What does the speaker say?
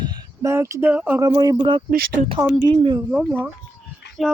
Belki de aramayı bırakmıştır, tam bilmiyorum ama. Ya.